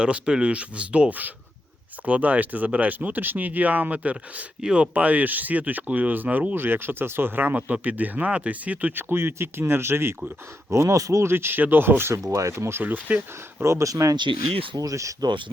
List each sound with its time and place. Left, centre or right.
0.0 s speech: centre
6.5 s speech: right
9.0 s speech: right
10.7 s speech: right
11.3 s speech: right
12.3 s speech: right
12.8 s speech: right
13.6 s speech: right
13.9 s speech: right